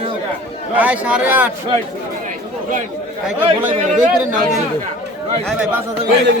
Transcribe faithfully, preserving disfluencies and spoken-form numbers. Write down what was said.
আয় সাড়ে আট। এই বলাই ভাই, এই করে নাও। ভাই ভাই পাঁচ হাজার।